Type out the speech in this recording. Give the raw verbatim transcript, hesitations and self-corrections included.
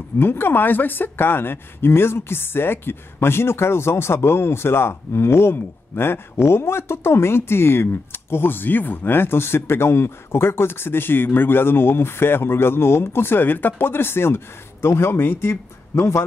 Nunca mais vai secar, né? E mesmo que seque, imagina o cara usar um sabão, sei lá, um Omo, né? O Omo é totalmente corrosivo, né? Então se você pegar um, qualquer coisa que você deixe mergulhado no Omo, um ferro mergulhado no Omo, quando você vai ver ele tá apodrecendo. Então realmente não vale.